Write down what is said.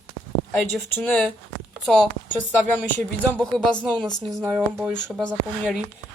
Ej, dziewczyny, co? Przedstawiamy się widzom, bo chyba znowu nas nie znają, bo już chyba zapomnieli.